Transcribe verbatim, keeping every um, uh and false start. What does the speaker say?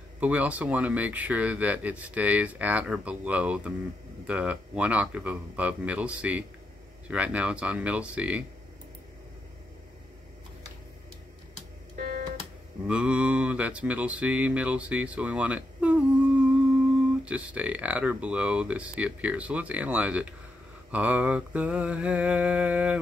But we also want to make sure that it stays at or below the, the one octave above middle C. So right now it's on middle C. Moo, that's middle C, middle C. So we want it ooh, to stay at or below this C up here. So let's analyze it. Hark the